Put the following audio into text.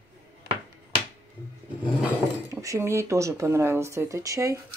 В общем, ей тоже понравился этот чай.